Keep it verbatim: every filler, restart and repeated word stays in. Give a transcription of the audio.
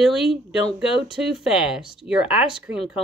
Billy, don't go too fast. Your ice cream cone.